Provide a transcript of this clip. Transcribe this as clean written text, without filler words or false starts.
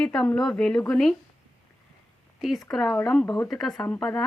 జీవితంలో వెలుగుని తీసుకురావడం భౌతిక సంపద.